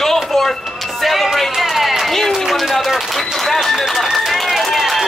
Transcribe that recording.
Go forth, celebrate, give to one another with compassion and love.